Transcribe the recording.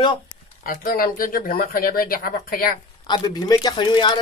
असलो नाम के जो भीमा खन्या बे देखा बखया। अब भीमे क्या खन्यू यार।